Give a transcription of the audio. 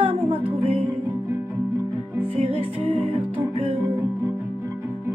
L'amour m'a trouvé, serré sur ton cœur.